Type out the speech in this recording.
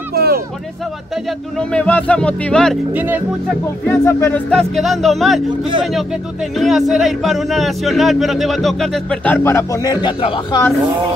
Con esa batalla tú no me vas a motivar. Tienes mucha confianza, pero estás quedando mal. Tu sueño que tú tenías era ir para una nacional, pero te va a tocar despertar para ponerte a trabajar.